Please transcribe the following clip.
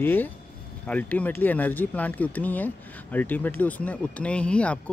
ये ultimately energy plant की उतनी है, अल्टीमेटली उसने उतने ही आपको।